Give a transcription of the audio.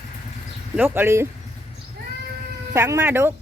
ดกอะไร สั่งมาดก